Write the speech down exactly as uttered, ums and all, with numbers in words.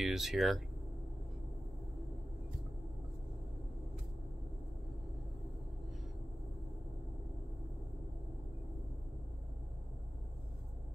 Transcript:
Use here.